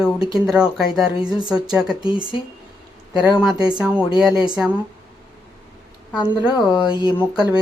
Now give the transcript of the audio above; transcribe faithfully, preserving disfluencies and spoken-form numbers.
ఉడికిన తర్వాత ఒక ఐదారు విజిల్స్ వచ్చాక తీసి తిరగమాత వేసాము, వడియాలు వేసాము. అందులో ఈ ముక్కలు.